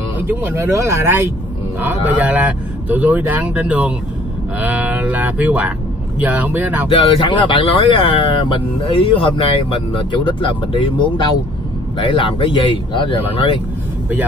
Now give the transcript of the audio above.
Chúng mình ba đứa là đây. Đó, bây giờ là tụi tôi đang trên đường là phiêu bạc, giờ không biết ở đâu. Giờ sẵn là bạn nói mình ý hôm nay mình chủ đích là mình đi muốn đâu để làm cái gì đó, giờ bạn nói đi. Bây giờ.